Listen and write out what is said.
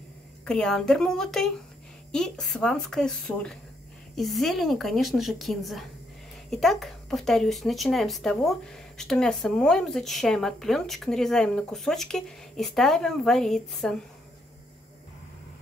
Кориандр молотый и сванская соль. Из зелени, конечно же, кинза. Итак, повторюсь, начинаем с того, что мясо моем, зачищаем от пленочек, нарезаем на кусочки и ставим вариться.